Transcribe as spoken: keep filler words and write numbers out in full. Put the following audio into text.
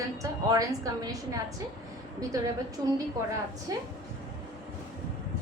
Orange কম্বিনেশনে আছে, ভিতরে আবার চুন্ডি করা আছে।